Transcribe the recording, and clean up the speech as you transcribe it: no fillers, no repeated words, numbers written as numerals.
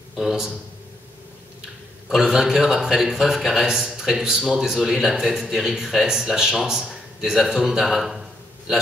11. Quand le vainqueur après l'épreuve caresse très doucement désolé la tête d'Éric Ress, la chance des atomes.